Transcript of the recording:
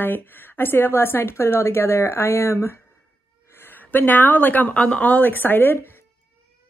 I stayed up last night to put it all together. But now like I'm all excited.